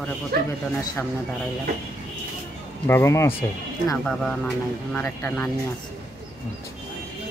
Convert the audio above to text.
পরে প্রতিবেদনের সামনে দাঁড়াইলাম। বাবা মা আছে? না, বাবা মা নাই, আমার একটা নানি আছে। আচ্ছা।